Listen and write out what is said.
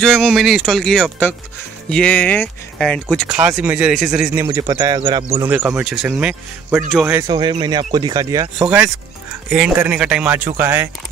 जो है वो मैंने इंस्टॉल की है अब तक ये है, एंड कुछ खास मेजर एसेसरीज नहीं मुझे पता है, अगर आप बोलोगे कमेंट सेक्शन में, बट जो है सो है, मैंने आपको दिखा दिया। So guys and करने का टाइम आ चुका है।